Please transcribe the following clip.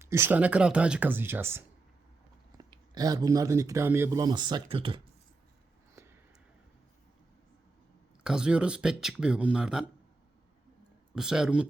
3 tane kral tacı kazıyacağız. Eğer bunlardan ikramiye bulamazsak kötü. Kazıyoruz, pek çıkmıyor bunlardan. Bu sefer umut.